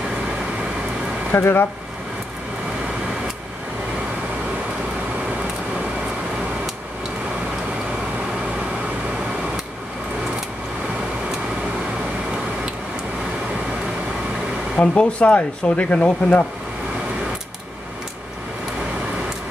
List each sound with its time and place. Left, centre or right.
1.3 s speech: left
14.8 s speech: left